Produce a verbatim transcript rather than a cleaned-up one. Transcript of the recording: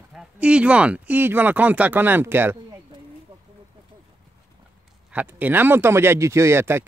Így van, így van, a Kantáka nem kell. Hát én nem mondtam, hogy együtt jöjjetek.